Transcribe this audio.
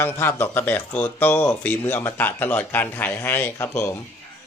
างภาพดอกตะแบกโฟโต้ฝีมืออมตะตลอดการถ่ายให้ครับผม